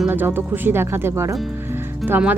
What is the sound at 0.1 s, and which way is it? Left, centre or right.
Speech, right.